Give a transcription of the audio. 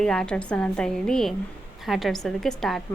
ಆಟ ಆಡ್ಸೋಣ ಅಂತ ಹೇಳಿ ಆಟ ಆಡ್ಸೋದಕ್ಕೆ ಸ್ಟಾರ್ಟ್.